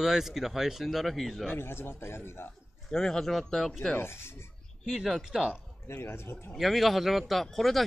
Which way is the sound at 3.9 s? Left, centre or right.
Left.